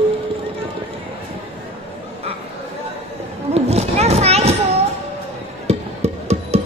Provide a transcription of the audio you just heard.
বুজিনা পাইছো।